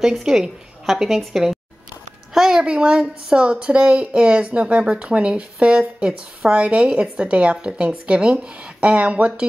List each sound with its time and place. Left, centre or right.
0.0 s a woman's voice: centre
2.6 s speech: right